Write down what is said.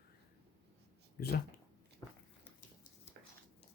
Güzel.